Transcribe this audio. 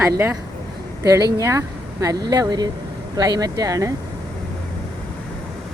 നല്ല തെളിഞ്ഞ നല്ല ഒരു ക്ലൈമറ്റാണ്.